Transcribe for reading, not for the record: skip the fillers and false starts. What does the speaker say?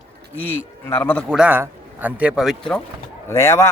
ఈ నర్మద కూడా అంతే పవిత్రం. రేవా.